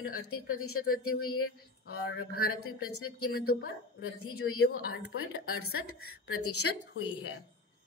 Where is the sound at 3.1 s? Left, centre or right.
Left.